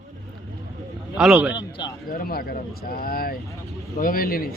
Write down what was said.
હાલો ભાઈ. ગરમા ગરમ ચાય, બવેલીની.